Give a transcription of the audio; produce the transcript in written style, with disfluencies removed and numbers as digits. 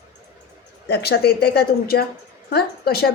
लक्षात येते का तुमच्या? हां, कशा?